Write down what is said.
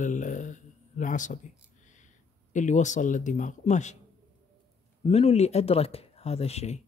العصبي اللي وصل للدماغ، ماشي. منو اللي أدرك هذا الشيء؟